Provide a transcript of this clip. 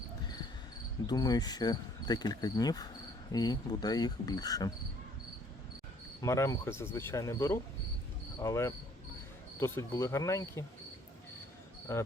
Думаю, ще декілька днів і буде їх більше. Маремухи зазвичай не беру, але досить були гарненькі.